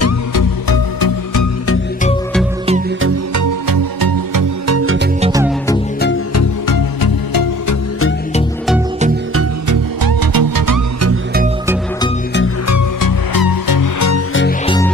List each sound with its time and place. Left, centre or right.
0.0 s music: left
3.3 s music: right
4.7 s music: right
5.2 s music: centre
6.7 s music: left
9.7 s music: right
12.6 s music: left
13.3 s music: left